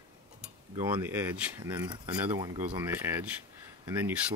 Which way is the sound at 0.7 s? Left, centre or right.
Centre.